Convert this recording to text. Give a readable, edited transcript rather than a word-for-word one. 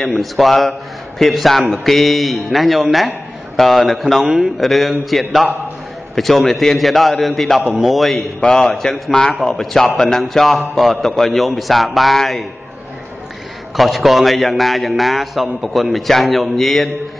មិនស្គាល់ភាពសាមគ្គីណាញោមណា។ តនៅក្នុងរឿងជាដកប្រជុំនិទានជាដករឿងទី16 បើអញ្ចឹងអាត្មាក៏បញ្ចប់ប៉ុណ្ណឹងចោះ បើទុកឲ្យញោមពិសាបាយ ខុសឆ្គងអីយ៉ាងណាយ៉ាងណា សូមប្រគុណម្ចាស់ញោមញាត។